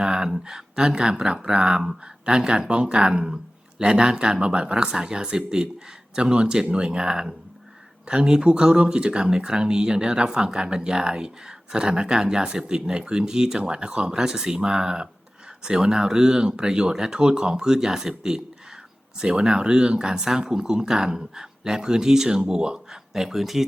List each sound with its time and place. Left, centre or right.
0.0 s speech: centre